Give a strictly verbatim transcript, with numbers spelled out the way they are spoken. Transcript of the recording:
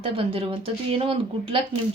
ಅಂತ ಬಂದಿರುವಂಥದ್ದು. ಏನೋ ಒಂದು ಗುಡ್ ಲಕ್ ನಿಮ್ಮ.